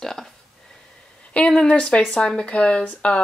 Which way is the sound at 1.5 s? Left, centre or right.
Centre.